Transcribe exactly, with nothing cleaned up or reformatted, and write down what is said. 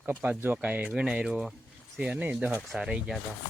કપાસ જો કાંઈ વીણાઈ રહ્યો છે નહીં, દહકસા રહી ગયા તો.